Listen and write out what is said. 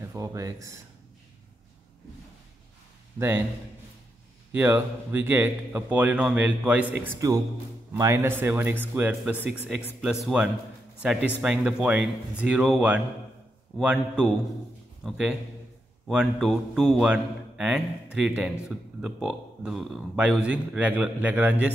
F of x. Then here we get a polynomial twice x cube minus 7x square plus 6x plus 1 satisfying the point 0 1 1 2, okay, 1 2 2 1 and 3 10. So by using Lagrange's.